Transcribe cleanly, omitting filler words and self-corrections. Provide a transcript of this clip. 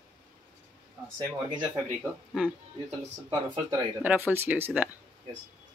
Same organza fabric. ಇದು ಸ್ವಲ್ಪ ruffle ತರ ಇರುತ್ತೆ. ರಫಲ್ ಸ್ಲೀವ್ಸ್ ಇದೆ. ಎಸ್.